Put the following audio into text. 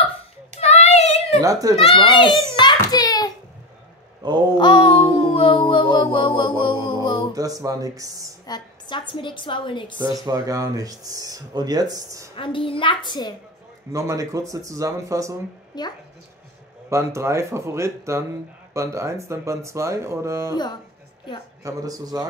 Nein! Latte, das war's. Latte! Oh, Oh. Das war nix. Ja, Satz mit X war wohl nix. Das war gar nichts. Und jetzt? An die Latte. Nochmal eine kurze Zusammenfassung. Ja. Band 3 Favorit, dann Band 1, dann Band 2 oder? Ja. Ja. Kann man das so sagen?